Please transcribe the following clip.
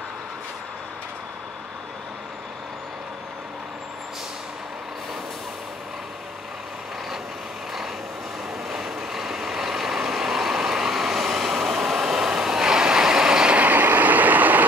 (no speech)